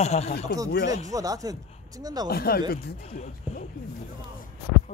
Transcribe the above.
아, 근데 누가 나한테 찍는다고 했는데? 이거 누구지? 아, 존나 웃기네.